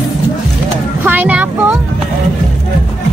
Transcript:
Pineapple.